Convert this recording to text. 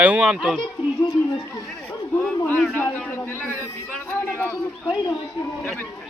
હું આમ તો આજે ત્રીજો દિવસ છે, પણ ગુરુ મને જ ગાયો ચરાવતો છે. આના પાછળનું કઈ રહસ્ય હોય?